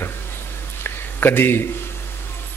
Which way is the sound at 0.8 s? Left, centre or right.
Left.